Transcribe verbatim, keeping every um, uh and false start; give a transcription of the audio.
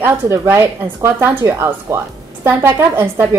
Out to the right and squat down to your out squat. Stand back up and step your